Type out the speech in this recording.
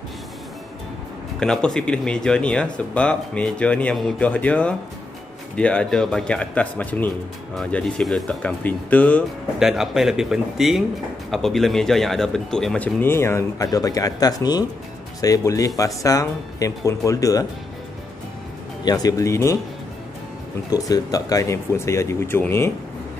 Kenapa saya pilih meja ni ya? Sebab meja ni yang mudah dia, dia ada bahagian atas macam ni. Jadi saya boleh letakkan printer. Dan apa yang lebih penting, apabila meja yang ada bentuk yang macam ni, yang ada bahagian atas ni, saya boleh pasang handphone holder yang saya beli ni untuk saya letakkan handphone saya di hujung ni.